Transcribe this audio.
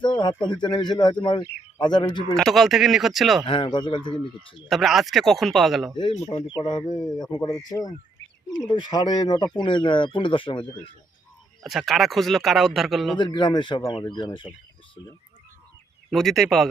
তো হাত পা ধুতে নেমেছিল, হয়তো মার আজার উঠে পড়ে। গতকাল থেকে নিখোঁজ ছিল? হ্যাঁ, গতকাল থেকে নিখোঁজ ছিল। তারপরে আজকে কখন পাওয়া গেল? এই মোটামুটি কটা হবে, এখন কটা হচ্ছে, মোটামুটি 9:30, 9:45টার মধ্যে পেয়েছে। আচ্ছা, কারা খুঁজলো, কারা উদ্ধার করলো? ওদের গ্রামে সব, আমাদের গ্রামে সব এসেছিল। নদীতেই পাওয়া গেল।